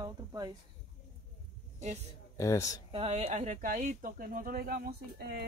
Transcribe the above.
Otro país. Ese. Ese. Al recaíto que nosotros le digamos.